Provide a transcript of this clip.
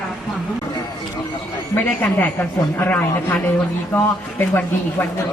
ไม่ได้กันแดดกันฝนอะไรนะคะ ในวันนี้ก็เป็นวันดีอีกวันหนึ่ง